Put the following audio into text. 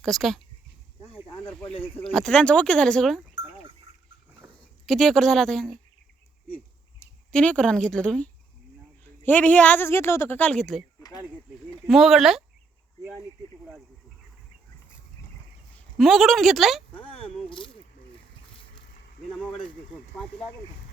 कसं काय? काय ते अंधार पडलं हे सगळं. आता त्यांचं ओके झालं सगळं. काय? किती एकर झालं आता यांचं? तीन. 3 एकर रान घेतलं तुम्ही. हे आजच घेतलं होतं का काल घेतलं? ते काल घेतले हे आणि ते. मोगडलं? हे आणि ते तुकडा आज घेतले. मोगडून घेतलंय? हा, मोगडून घेतलंय. बिना मोगडाचे पाती लागेल का?